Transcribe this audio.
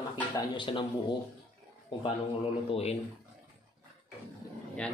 Makita nyo siya ng buo kung paano lulutuin. Yan.